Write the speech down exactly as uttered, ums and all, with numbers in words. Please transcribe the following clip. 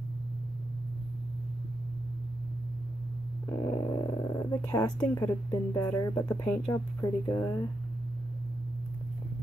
Uh, the casting could have been better, but the paint job's pretty good.